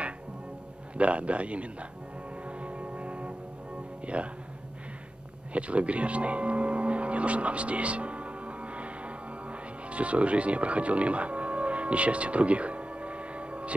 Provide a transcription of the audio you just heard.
Да, да, именно. Я человек грешный. Я нужен вам здесь. Всю свою жизнь я проходил мимо несчастья других.